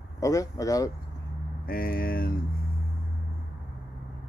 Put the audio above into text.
Okay, I got it. And.